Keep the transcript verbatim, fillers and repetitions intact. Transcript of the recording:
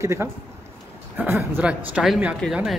दिखा ज़रा, स्टाइल में आके जाना है।